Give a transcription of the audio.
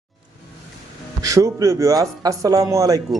সুপ্রিয় ভিউয়ার্স, আসসালামু আলাইকুম।